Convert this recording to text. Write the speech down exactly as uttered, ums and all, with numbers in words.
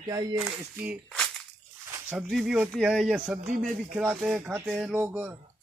क्या ये इसकी सब्जी भी होती है, ये सब्जी में भी खिलाते हैं, खाते हैं लोग।